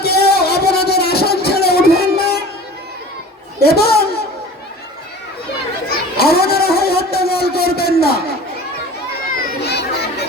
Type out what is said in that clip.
কেউ আপনাদের আসন ছেড়ে উঠবেন না এবং আপনারা হই হট্টগোল করবেন না।